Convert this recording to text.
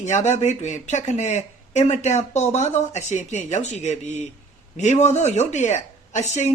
ညာဘက်ဘေးတွင် ဖျတ်ခနဲ အင်မတန်ပေါ့ပါးသောအရှိန်ဖြင့် ရောက်ရှိခဲ့ပြီး မြေပေါ်သို့ ရုတ်တရက်အရှိန်။